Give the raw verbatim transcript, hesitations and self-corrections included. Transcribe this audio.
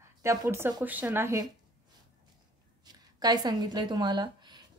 त्या पुढचा क्वेश्चन आहे, काय सांगितलंय तुम्हाला?